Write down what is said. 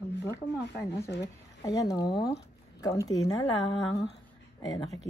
Aba, kumakain ang survey. Ayan oh. Kaunti na lang. Ayan, nakikita.